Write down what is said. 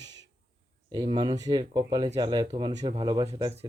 এই মানুষের কপালে যে আল্লাহ এত মানুষের ভালোবাসা রাখছে।